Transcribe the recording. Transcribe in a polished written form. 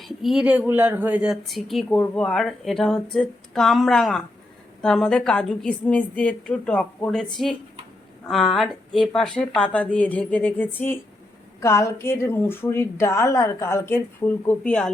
Irregular হয়ে যাচ্ছি, কি করব আর। এটা হচ্ছে কামরাঙা, তার মধ্যে কাজু কিশমিশ দিয়ে একটু টক করেছি, আর এ পাশে পাতা দিয়ে ঢেকে রেখেছি কালকের মুসুরির ডাল আর কালকের ফুলকপি আলু।